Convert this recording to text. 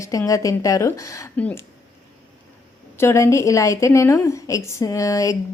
ఇష్టంగా తింటారు. చూడండి, ఇలా అయితే నేను ఎగ్.